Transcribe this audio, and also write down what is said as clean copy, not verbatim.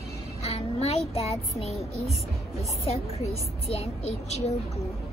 And my dad's name is Mr. Christian Ejiogu.